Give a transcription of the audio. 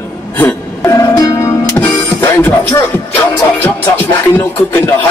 Raindrop, drip, drop top, drop top, smoking, no cooking the hot.